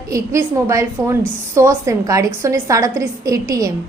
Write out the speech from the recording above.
21 mobile phone, 100 sim card, 137 ATM.